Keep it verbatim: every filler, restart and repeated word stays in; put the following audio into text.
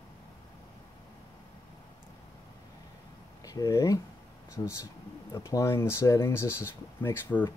Okay, so it's applying the settings. This is makes for